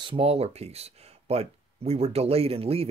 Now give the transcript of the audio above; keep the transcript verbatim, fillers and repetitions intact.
Smaller piece, but we were delayed in leaving.